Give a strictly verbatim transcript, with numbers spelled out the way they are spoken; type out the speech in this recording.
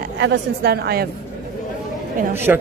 Ever since then, I have, you know.